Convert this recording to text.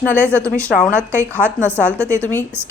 आहे, जर तुम्ही श्रावणात काही खात नसाल तर ते तुम्ही.